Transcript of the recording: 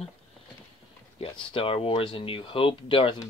We got Star Wars A New Hope, Darth